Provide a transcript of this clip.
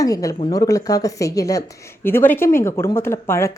நாங்கள் எங்கள் முன்னோர்களுக்காக செய்யலை. இது வரைக்கும் எங்கள் குடும்பத்தில் பழக்கம்.